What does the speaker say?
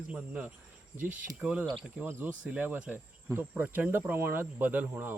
मधनं जे शिकवलं जातं किंवा जो सिलेबस आहे तो प्रचंड प्रमाणात बदल होणं.